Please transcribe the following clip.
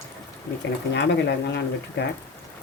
இன்றைக்கி எனக்கு ஞாபகம் இல்லாதனால நான் விட்டுட்டேன்.